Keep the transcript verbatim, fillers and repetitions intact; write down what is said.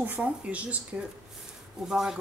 Au fond et jusqu'au bord à gauche.